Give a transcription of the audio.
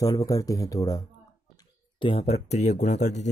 Solve करते हैं थोड़ा। तो यहाँ पर अब तिर्यक गुणा कर देते।